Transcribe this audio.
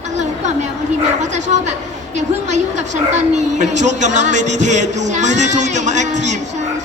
Alert กว่าแมวบางทีแมวก็จะชอบแบบอย่าเพิ่งมายุ่งกับฉันตอนนี้ เป็นช่วงกำลัง meditate อยู่ ไม่ใช่ช่วงจะมา active ใช่